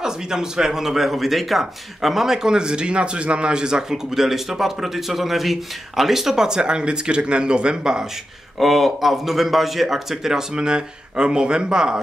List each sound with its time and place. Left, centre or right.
0.0 s speech: right
4.1 s speech: centre
6.3 s speech: right
8.5 s speech: centre
10.5 s speech: right